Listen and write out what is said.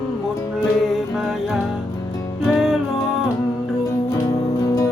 มนเลมายา และล้อมรว